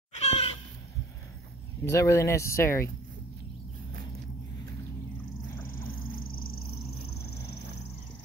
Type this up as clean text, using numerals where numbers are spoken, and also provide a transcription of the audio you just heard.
Is that really necessary?